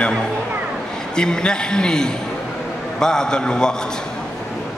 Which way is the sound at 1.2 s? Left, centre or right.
Centre.